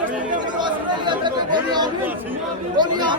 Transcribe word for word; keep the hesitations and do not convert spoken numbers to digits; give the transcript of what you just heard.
Australia থেকে বনি।